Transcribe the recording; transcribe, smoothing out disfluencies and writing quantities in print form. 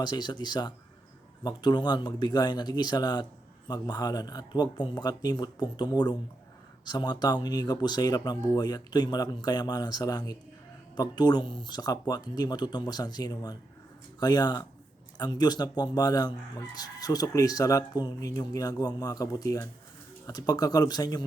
Sa isa't isa, magtulungan, magbigay, at higit sa lahat, magmahalan, at huwag pong makalimot pong tumulong sa mga taong hiniga po sa hirap ng buhay, at ito'y malaking kayamanan sa langit. Pagtulong sa kapwa at hindi matutumbasan sino man. Kaya ang Diyos na po ang balang magsusukli sa lahat po ninyong ginagawang mga kabutihan at ipagkakalob sa inyong.